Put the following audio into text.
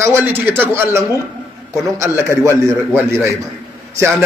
A wallitike tagu Allah ngun, ko non Allah kadi walliray ma. Si a